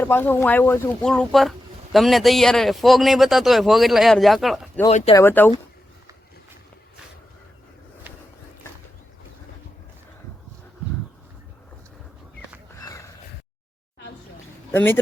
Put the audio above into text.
પાછો હું આવ્યો છું પુલ ઉપર. તમને તૈયાર ફોગ નહીં બતાવતો હોય, ફોગ એટલે યાર ઝાકળ. જો અત્યારે બતાવું. તો મિત્રો.